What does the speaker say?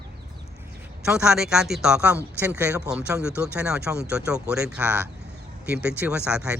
ช่องทางในการติดต่อก็เช่นเคยครับผมช่อง YouTube Channel ช่องโจโจโกลเด้นคาร์ พิมพ์เป็นชื่อภาษาไทย